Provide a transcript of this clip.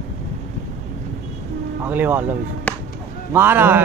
अगली बॉल मारा।